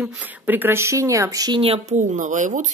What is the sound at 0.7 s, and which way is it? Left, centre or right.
Speech, right.